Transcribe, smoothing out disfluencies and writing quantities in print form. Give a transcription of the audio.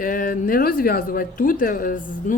Не розв'язувати тут, ну,